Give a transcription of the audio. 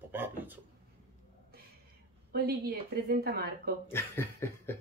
Papà Pietro. Olivier, presenta Marco.